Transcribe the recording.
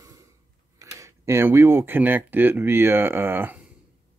And we will connect it via